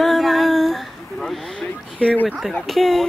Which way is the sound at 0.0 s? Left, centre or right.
Centre.